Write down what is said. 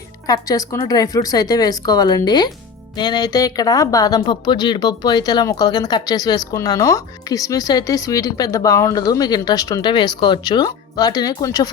Cut చేసుకున్న dry fruits అయితే వేసుకోవాలండి. నేనైతే ఇక్కడ బాదం పప్పు, జీడిపప్పు అయితే ఇలా ముక్కల కింద కట్ చేసి వేసుకున్నాను. కిస్మిస్ అయితే స్వీట్కి పెద్ద బాగుండదు, మీకు ఇంట్రెస్ట్ ఉంటే వేసుకోవచ్చు. వాటిని కొంచెం.